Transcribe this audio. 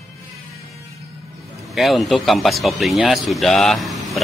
Oke, untuk kampas koplingnya sudah